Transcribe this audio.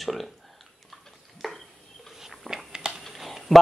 চলুন।